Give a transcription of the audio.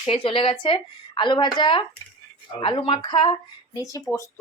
খেয়ে চলে গেছে। আলু ভাজা, আলু মাখা, নিচে পোস্ত।